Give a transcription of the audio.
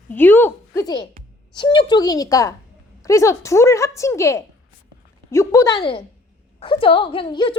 6, 그지? 16족이니까. 그래서 둘을 합친 게 6보다는 크죠? 그냥 이거 좀.